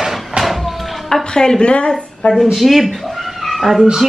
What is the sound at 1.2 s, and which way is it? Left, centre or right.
Speech, centre.